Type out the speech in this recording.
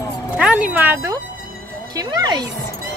Tá animado? Que mais?